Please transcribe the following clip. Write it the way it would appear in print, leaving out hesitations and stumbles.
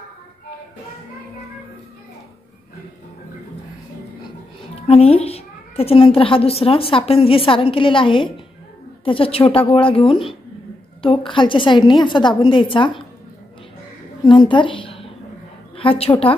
आणि त्याच्यानंतर हा दुसरा आपण जे सारण केलेला आहे त्याचा छोटा गोळा घेऊन तो खालच्या साईडने असा दाबून द्यायचा. नंतर हा छोटा.